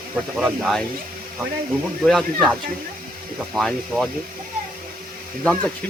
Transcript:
হয়তো করা যায়নি। আর প্রভুর দয়া কিছু আছে, এটা হয়নি সহজে। সিদ্ধান্ত ছিল।